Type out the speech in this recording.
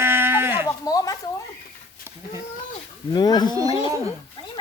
เอาบักโมมาสูง ลุง มานี่